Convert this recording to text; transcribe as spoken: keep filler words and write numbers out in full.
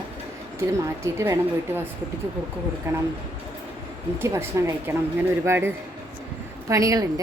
എനിക്കിത് മാറ്റിയിട്ട് വേണം പോയിട്ട് വസുക്കുട്ടിക്ക് കുറുക്ക് കൊടുക്കണം, എനിക്ക് ഭക്ഷണം കഴിക്കണം, അങ്ങനെ ഒരുപാട് പണികളുണ്ട്.